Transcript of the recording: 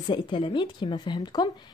أعزائي التلاميذ، كما فهمتكم.